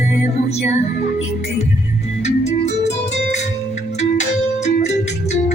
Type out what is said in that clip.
Я і ти.